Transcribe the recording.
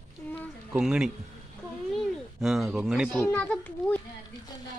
കൊങ്ങിണി. ആ, കൊങ്ങിണി പൂ.